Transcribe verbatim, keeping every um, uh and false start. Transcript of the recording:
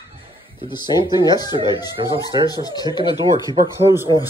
Did the same thing yesterday. Just goes upstairs, starts kicking the door. Keep our clothes on.